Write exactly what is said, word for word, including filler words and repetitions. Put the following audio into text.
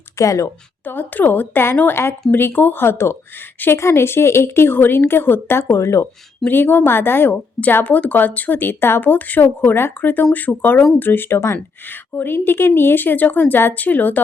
গেল। তত্র তেন এক মৃগ হত, সেখানে সে একটি হরিণকে হত্যা করল। মৃগমাদায় যাবৎ গচ্ছতি তাবৎ স ঘোরাকৃতং শূকরং দৃষ্টবান। হরিণটিকে নিয়ে সে যখন যাচ্ছিল।